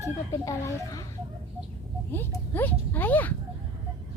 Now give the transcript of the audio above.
คิดว่าเป็นอะไรคะ เฮ้ย เฮ้ย อะไรอะ